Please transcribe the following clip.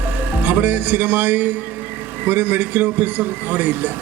അവിടെ സ്ഥിരമായി ഒരു മെഡിക്കൽ ഓഫീസർ അവിടെ ഇല്ല.